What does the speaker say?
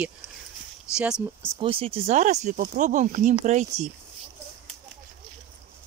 Сейчас мы сквозь эти заросли попробуем к ним пройти.